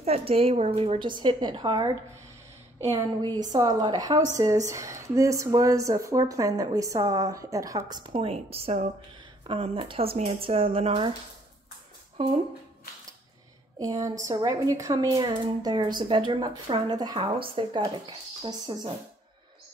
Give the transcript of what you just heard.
That day where we were just hitting it hard and we saw a lot of houses, this was a floor plan that we saw at Hawks Point. So that tells me it's a Lennar home. And so right when you come in, there's a bedroom up front of the house. They've got this is a